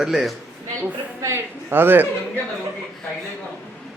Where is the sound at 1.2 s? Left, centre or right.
Right.